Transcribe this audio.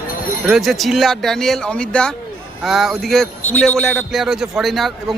রয়েছে চিল্লার, ড্যানিয়েল, অমিত দা, ওদিকে কুলে বলে একটা প্লেয়ার রয়েছে ফরেনার, এবং।